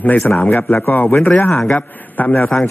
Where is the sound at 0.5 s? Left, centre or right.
Left.